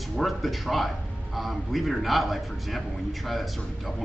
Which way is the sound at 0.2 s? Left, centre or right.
Centre.